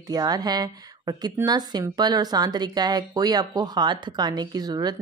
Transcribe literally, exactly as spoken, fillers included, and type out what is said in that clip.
तैयार है। और कितना सिंपल और आसान तरीका है, कोई आपको हाथ थकाने की ज़रूरत।